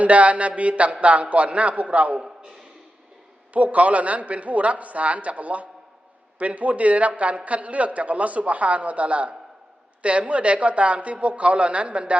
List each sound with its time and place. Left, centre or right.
0.0 s a man's voice: right
3.5 s a man's voice: right